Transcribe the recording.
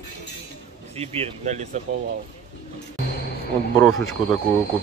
В Сибирь на лесоповал. Вот брошечку такую купил.